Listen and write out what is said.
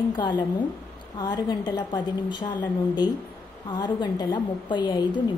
సాయంకాలము 6:10 నుండి 6:35.